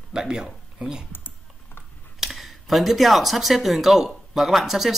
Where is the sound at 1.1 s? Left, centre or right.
Left.